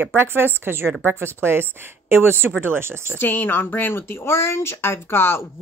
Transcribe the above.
Get breakfast because you're at a breakfast place. It was super delicious. Staying on brand with the orange, I've got